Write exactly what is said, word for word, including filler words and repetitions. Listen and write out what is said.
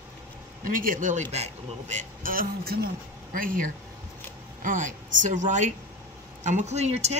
Let me get Lily back a little bit. Oh, come on. Right here. All right. So right, I'm gonna clean your tail.